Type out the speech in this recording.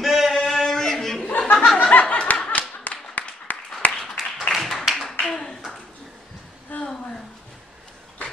Marry me. Oh, wow.